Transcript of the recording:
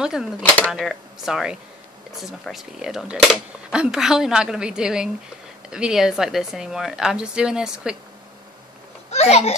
Looking in the viewfinder. Sorry. This is my first video. Don't judge me. I'm probably not going to be doing videos like this anymore. I'm just doing this quick thing.